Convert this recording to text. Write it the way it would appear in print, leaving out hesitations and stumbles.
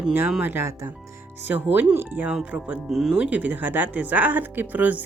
Дня, малята! Сьогодні я вам пропоную відгадати загадки про